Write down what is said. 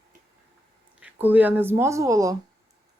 Коли я не змазувала.